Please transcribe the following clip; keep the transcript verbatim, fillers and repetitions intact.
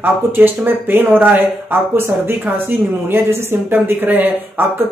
आपको चेस्ट में पेन हो रहा है, आपको सर्दी खांसी निमोनिया जैसे सिम्टम दिख रहे हैं, आपका।